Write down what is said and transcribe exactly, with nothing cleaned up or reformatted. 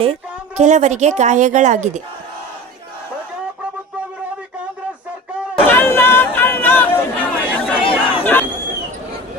ಕೆಲವರಿಗೆ ಗಾಯಗಳಾಗಿದೆ. ಪ್ರಜಾಪ್ರಭುತ್ವ ವಿರೋಧಿ ಕಾಂಗ್ರೆಸ್ ಸರ್ಕಾರ.